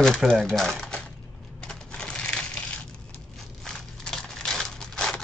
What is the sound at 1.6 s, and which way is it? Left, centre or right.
Crushing, centre.